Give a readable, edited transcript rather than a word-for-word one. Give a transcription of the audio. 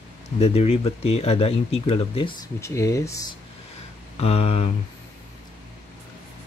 The derivative, the integral of this, which is